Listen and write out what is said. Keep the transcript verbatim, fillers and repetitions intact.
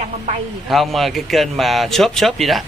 Không, cái kênh mà shop shop gì đó.